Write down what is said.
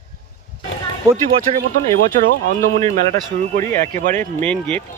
প্রতি বছরের মতন এবছরও অন্ধমুনির মেলাটা শুরু করি একেবারে মেন গেট।